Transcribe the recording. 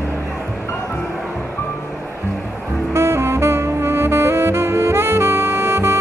(no speech)